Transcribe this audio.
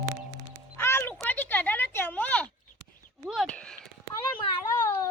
આ લુખાજી કઢાને તેમો. અરે મારો.